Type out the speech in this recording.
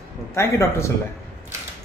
Thank you doctor சொல்ல.